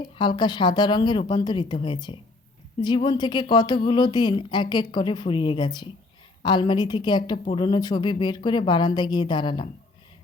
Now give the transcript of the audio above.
হালকা সাদা রঙে রূপান্তরিত হয়েছে। জীবন থেকে কতগুলো দিন এক এক করে ফুরিয়ে গেছে। আলমারি থেকে একটা পুরনো ছবি বের করে বারান্দায় গিয়ে দাঁড়ালাম।